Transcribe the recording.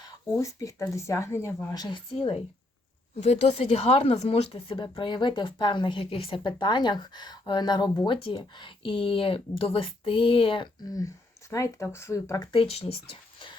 Успіх та досягнення ваших цілей. Ви досить гарно зможете себе проявити в певних якихось питаннях на роботі і довести, знаєте, так, свою практичність.